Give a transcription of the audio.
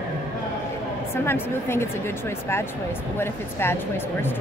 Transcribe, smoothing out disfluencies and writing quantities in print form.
Sometimes people think it's a good choice, bad choice, but what if it's bad choice, worse choice?